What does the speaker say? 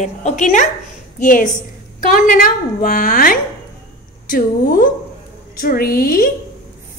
Okay na? Yes. Count na. 1, 2, 3,